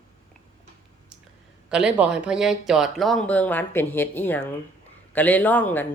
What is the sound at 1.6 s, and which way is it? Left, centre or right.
Speech, centre.